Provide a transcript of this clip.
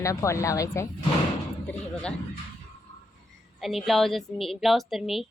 Fall लावायचा आहे. तर हे बघा, आणि ब्लाऊज तर मी.